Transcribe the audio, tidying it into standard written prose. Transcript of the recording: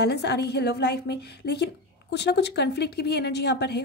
Balance आ रही है love life में, लेकिन कुछ ना कुछ कन्फ्लिक्ट की भी एनर्जी यहाँ पर है।